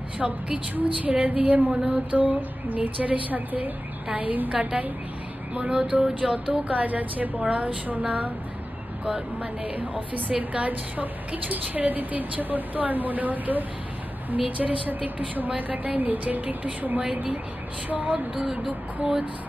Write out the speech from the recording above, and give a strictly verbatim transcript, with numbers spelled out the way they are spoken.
সব কিছু ছেড়ে দিয়ে মনে হতো নেচারের সাথে টাইম কাটাই। মনে হতো যত কাজ আছে, পড়াশোনা, মানে অফিসের কাজ, সব কিছু ছেড়ে দিতে ইচ্ছে করতো। আর মনে হতো নেচারের সাথে একটু সময় কাটাই, নেচারকে একটু সময় দিই, সব দুঃখ।